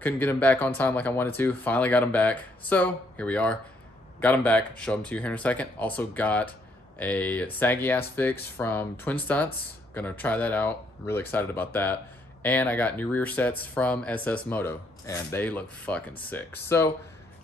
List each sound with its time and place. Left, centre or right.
0.0 s speech: centre